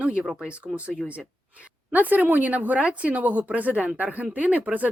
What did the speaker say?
У Європейському Союзі. На церемонії інавгурації нового президента Аргентини президент.